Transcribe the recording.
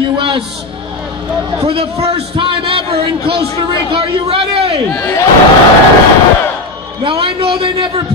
U.S. For the first time ever in Costa Rica. Are you ready? Yeah! Now I know they never